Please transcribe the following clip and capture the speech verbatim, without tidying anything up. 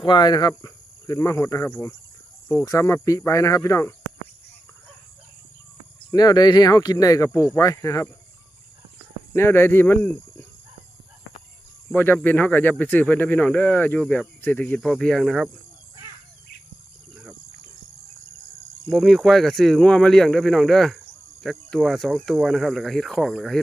ควายนะครับ ขึ้นมาหดนะครับ ผม ปลูกซ้ำมาปีไปนะครับ พี่น้อง แนวใดที่เขากินได้ก็ปลูกไว้นะครับ แนวใดที่มัน บ่จำเป็นเขาก็อย่าไปซื้อเพิ่นนะพี่น้องเด้ออยู่แบบเศรษฐกิจพอเพียงนะครับ นะครับ บ่มีควายก็ซื้องัวมาเลี้ยงเด้อพี่น้องเด้อ จักตัวสองตัวนะครับ แล้วก็เฮ็ดคอกแล้วก็เฮ็ด